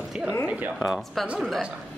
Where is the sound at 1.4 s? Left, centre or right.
Centre.